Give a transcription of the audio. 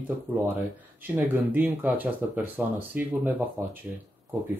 Culoare și ne gândim că această persoană sigur ne va face copii.